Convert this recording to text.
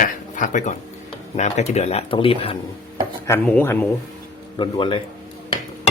อ่ะพักไปก่อน น้ำใกล้จะเดือดแล้ว ต้องรีบหั่น หั่นหมู หั่นหมู ด่วนๆเลย